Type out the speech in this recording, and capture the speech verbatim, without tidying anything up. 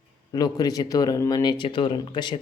लोकरीचे तोरण, मण्याचे तोरण कसे.